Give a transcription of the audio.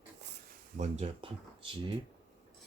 먼저 북집.